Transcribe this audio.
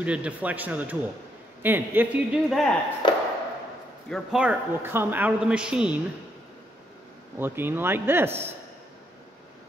To deflection of the tool. And if you do that, your part will come out of the machine looking like this.